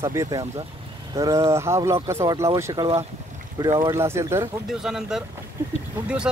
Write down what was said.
बेत आहे आमचा. तर हा व्लॉग कसा वाटला अवश्य कळवा. व्हिडिओ आवडला असेल तर. खूप दिवसानंतर, खूप दिवसा.